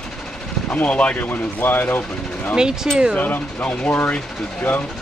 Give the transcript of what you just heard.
I'm going to like it when it's wide open, you know? Me too. Set them, don't worry, just go.